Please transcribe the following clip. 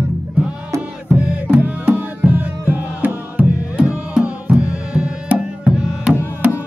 (no speech)